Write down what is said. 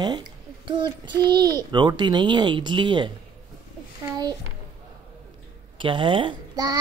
रोटी। रोटी नहीं है, इडली है। क्या है?